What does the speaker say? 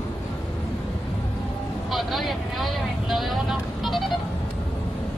419 29 1.